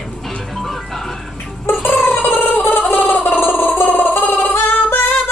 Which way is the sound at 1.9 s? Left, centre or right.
Left.